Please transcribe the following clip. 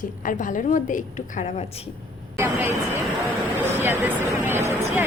আর ভালোর মধ্যে একটু খারাপ আছি। আমরা এই যে শিয়ালদা স্টেশনে এসেছি। আর